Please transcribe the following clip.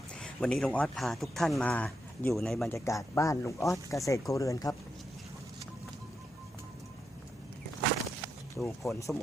วันนี้ลุงออสพาทุกท่านมาอยู่ในบรรยากาศบ้านลุงออสเกษตรครัวเรือนครับ ดูผลส้ม